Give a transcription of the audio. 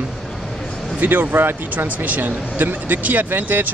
Video over IP transmission. The key advantage